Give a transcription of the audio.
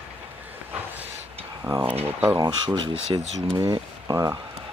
Alors on voit pas grand chose, je vais essayer de zoomer. Voilà.